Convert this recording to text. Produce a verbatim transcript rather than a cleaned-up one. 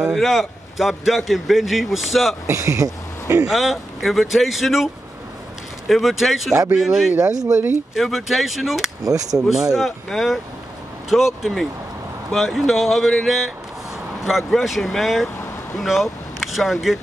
It up. Stop ducking, Benji. What's up? Huh? Invitational? Invitational, That be Benji? litty. That's litty. Invitational? What's the mic? What's up, man? Talk to me. But, you know, other than that, progression, man. You know, trying to get